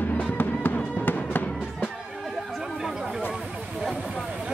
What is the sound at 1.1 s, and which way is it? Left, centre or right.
Music, left.